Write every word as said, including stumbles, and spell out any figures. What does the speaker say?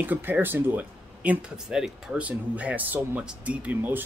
In comparison to an empathetic person who has so much deep emotion.